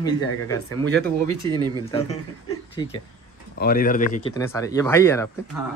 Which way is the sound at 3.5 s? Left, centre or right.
Left.